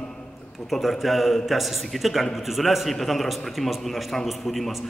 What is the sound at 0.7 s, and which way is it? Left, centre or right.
A man's voice, centre.